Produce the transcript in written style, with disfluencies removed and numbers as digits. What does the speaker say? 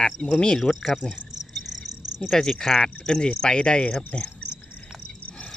ดบ่มีหลุดครับนี่ นี่แต่สิขาดเอิ้นสิไปได้ครับเนี่ย